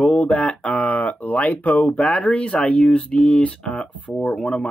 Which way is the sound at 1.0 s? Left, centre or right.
Left.